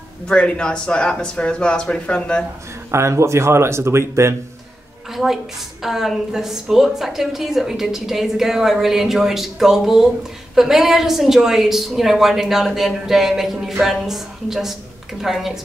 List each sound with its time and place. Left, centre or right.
0.3 s speech: centre
2.9 s speech: right
5.1 s a woman's voice: centre